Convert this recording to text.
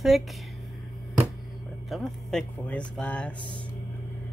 Thick, with the thick boy's glass.